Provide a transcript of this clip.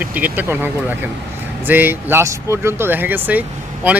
টিকিটটা কনফার্ম করে রাখেন, যে লাস্ট পর্যন্ত দেখা গেছে অনেক।